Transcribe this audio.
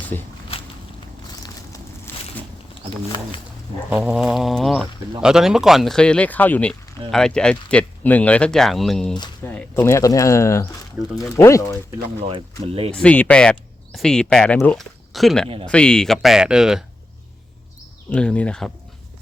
สิ เอาตรงนี้ อ๋อ เป็นร่อง เออตอนนี้เมื่อก่อนเคยเลขเข้าอยู่นี่ เออ อะไร71อะไรสักอย่างหนึ่ง ใช่ ตรงเนี้ยเออ ดูตรงนี้ อุ้ย เป็นรอยเป็นร่องรอยเหมือนเลข 48 48อะไรไม่รู้ขึ้นอ่ะ เนี่ยเหรอ 4กับ8เออเออนี่นะครับ